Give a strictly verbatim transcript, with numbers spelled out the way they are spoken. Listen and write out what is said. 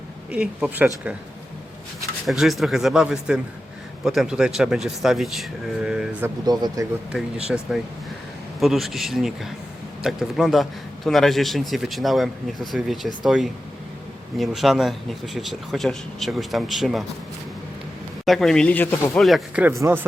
I poprzeczkę. Także jest trochę zabawy z tym. Potem tutaj trzeba będzie wstawić yy, zabudowę tego, tej nieszczęsnej poduszki silnika. Tak to wygląda. Tu na razie jeszcze nic nie wycinałem. Niech to sobie, wiecie, stoi nieruszane. Niech to się chociaż czegoś tam trzyma. Tak, moi mili, idzie to powoli jak krew z nosa.